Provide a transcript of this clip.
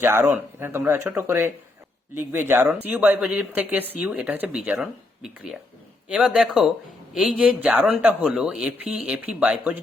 জারণ। এখানে তোমরা ছোট করে লিখবে জারণ, সিইউ বাই পজিটিভ থেকে সিইউ, এটা হচ্ছে বিজারণ বিক্রিয়া। এবার দেখো এই যে জারণটা হলো এফি বাই।